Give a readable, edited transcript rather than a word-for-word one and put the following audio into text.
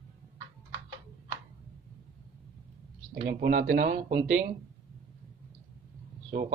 Lagyan po natin ng kunting suka.